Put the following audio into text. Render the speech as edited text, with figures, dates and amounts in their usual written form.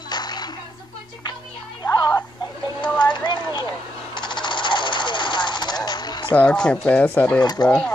Oh, they knew I was in here. I didn't get my gun. So I can't pass out there, bro.